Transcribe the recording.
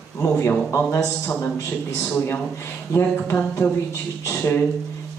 Mówią o nas, co nam przypisują. Jak pan to widzi? Czy